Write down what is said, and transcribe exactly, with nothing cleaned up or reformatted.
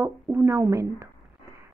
Un aumento.